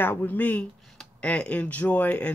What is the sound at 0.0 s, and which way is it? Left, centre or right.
Speech, left.